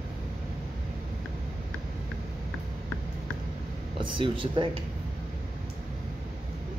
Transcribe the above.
Let's see what you think.